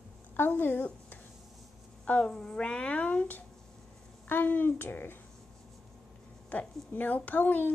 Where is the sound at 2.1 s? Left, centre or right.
Centre; by 5.1 s left.